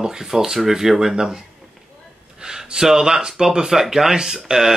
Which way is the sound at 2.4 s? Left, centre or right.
Centre.